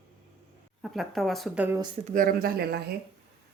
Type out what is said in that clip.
आपला तवासुद्धा व्यवस्थित गरम झालेला आहे.